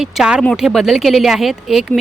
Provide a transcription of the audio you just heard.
चार मोठे बदल केलेले आहेत. 1 मे.